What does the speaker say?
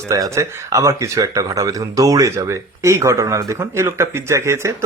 আছে, আবার কিছু একটা ঘটাবে, দেখুন দৌড়ে যাবে। এই ঘটনা দেখুন, এই লোকটা পিৎজা খেয়েছে।